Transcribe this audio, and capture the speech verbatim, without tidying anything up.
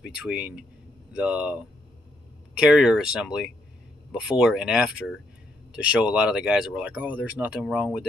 Between the carrier assembly before and after, to show a lot of the guys that were like, oh, there's nothing wrong with